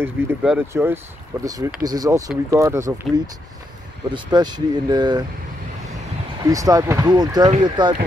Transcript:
Be the better choice, but this is also regardless of breed, but especially in these type of Bull Terrier type of.